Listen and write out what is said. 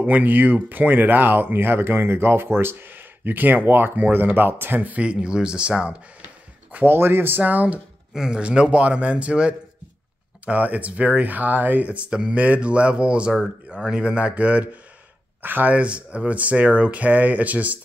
When you point it out and you have it going to the golf course, you can't walk more than about 10 feet and you lose the sound. Quality of sound, there's no bottom end to it. It's very high. It's the mid levels aren't even that good. Highs, I would say, are okay. It's just,